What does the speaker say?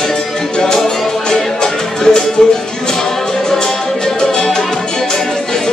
Después.